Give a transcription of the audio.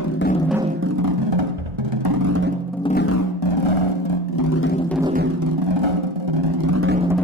(no speech)